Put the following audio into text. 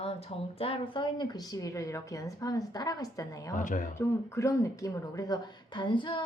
정자로 써 있는 글씨 위를 이렇게 연습하면서 따라가시잖아요. 맞아요. 좀 그런 느낌으로. 그래서 단순.